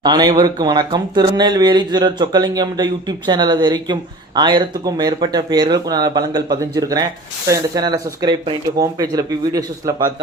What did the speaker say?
அனைவருக்கும் வணக்கம். திருநெல்வேலி ஜோதிடர் சொக்கலிங்கம் என்ற யூடியூப் சேனல் அது வரைக்கும் 1000க்கும் மேற்பட்ட பேர்களுக்கு நான் பலன்கள் பதிஞ்சிருக்கிறேன். ஸோ இந்த சேனலை சப்ஸ்கிரைப் பண்ணிட்டு ஹோம் பேஜில் போய் வீடியோஸில் பார்த்து.